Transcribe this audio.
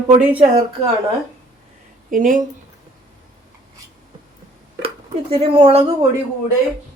പൊടി ചേർക്കുകയാണ്. ഇനി ഇത്തിരി മുളക് പൊടി കൂടെ.